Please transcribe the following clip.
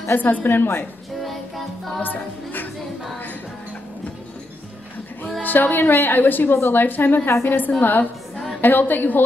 As husband and wife. Almost done. Okay. Shelby and Ray, I wish you both a lifetime of happiness and love. I hope that you hold